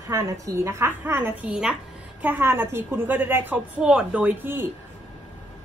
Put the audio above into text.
5 นาทีนะคะ 5 นาทีนะ แค่ 5 นาทีคุณก็จะได้ข้าวโพดโดยที่